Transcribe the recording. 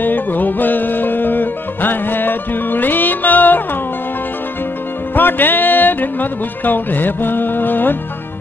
Rover, I had to leave my home. For Dad and Mother was called to heaven.